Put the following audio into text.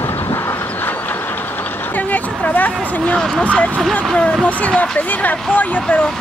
Se han hecho trabajo, señor, no se ha hecho, nosotros hemos ido a pedir apoyo, pero